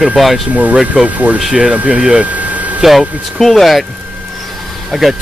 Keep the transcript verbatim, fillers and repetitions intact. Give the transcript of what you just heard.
Gonna buy some more red coat for the shit. I'm gonna get. So it's cool that I got.